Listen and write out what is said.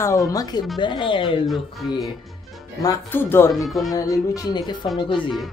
Ma che bello qui! Ma tu dormi con le lucine che fanno così?